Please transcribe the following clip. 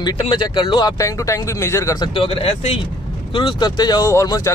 Metre में check कर लो, आप tank to tank भी मेजर कर सकते हो। अगर ऐसे ही क्रूज करते जाओ ऑलमोस्ट।